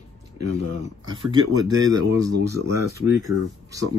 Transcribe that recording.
And I forget what day that was. Was it last week or something?